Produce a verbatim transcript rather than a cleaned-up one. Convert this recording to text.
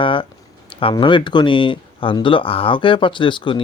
అన్నం పెట్టుకొని అందులో ఆవకాయ పచ్చడి వేసుకొని.